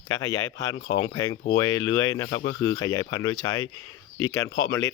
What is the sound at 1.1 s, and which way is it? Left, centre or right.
Speech, centre.